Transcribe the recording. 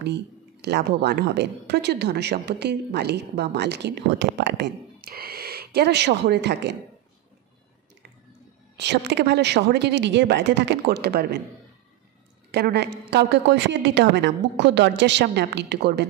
আপনি লাভবান হবেন, প্রচুর ধনসম্পত্তির মালিক বা মালকিন হতে পারবেন। যারা শহরে থাকেন, সবথেকে ভালো শহরে যদি নিজের বাড়িতে থাকেন করতে পারবেন, কেননা কাউকে কৈফিয়ত দিতে হবে না, মুখ্য দরজার সামনে আপনি একটু করবেন।